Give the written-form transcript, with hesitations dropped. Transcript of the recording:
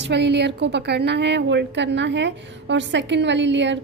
वाली लेयर को पकड़ना है, होल्ड करना है और सेकंड वाली लेयर।